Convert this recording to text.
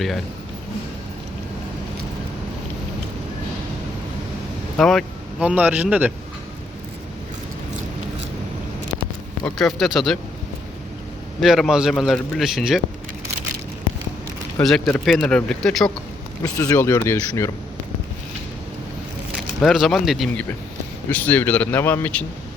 Yani. Ama onun haricinde de o köfte tadı diğer malzemeler birleşince, özellikle peynirle birlikte çok üst düzey oluyor diye düşünüyorum. Her zaman dediğim gibi üst düzey videoların devamı için.